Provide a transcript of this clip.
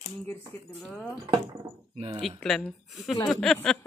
Minggir sedikit dulu. Nah. Iklan. Iklan.